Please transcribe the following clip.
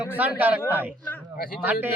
નુકસાનકારક થાય. માટે.